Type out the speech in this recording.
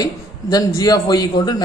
Then g of y equal to.